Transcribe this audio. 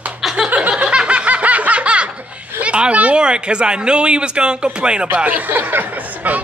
I wore it because I knew he was going to complain about it.